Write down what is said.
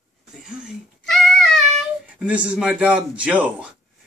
Say hi. Hi. And this is my dog, Joe.